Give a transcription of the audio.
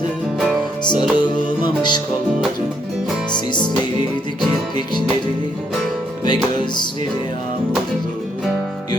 Sarılmamış kolların, sisliydi kirpikleri ve gözleri yağmurlu.